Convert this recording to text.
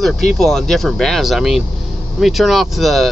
Other people on different bands. I mean, let me turn off the